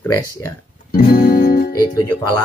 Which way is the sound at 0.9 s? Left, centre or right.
Left.